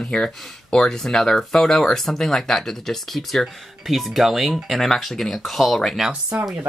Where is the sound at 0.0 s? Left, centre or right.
Centre.